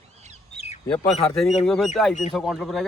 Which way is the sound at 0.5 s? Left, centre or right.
Left.